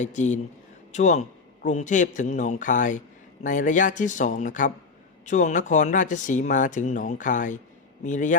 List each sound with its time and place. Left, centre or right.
0.0 s speech: left